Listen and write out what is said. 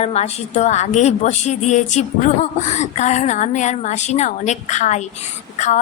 মাসি তো আগেই বসিয়ে দিয়েছি পুরো, কারণ আমি আর মাসি না অনেক খাই, খাওয়া।